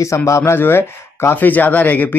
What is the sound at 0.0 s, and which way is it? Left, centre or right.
Speech, left.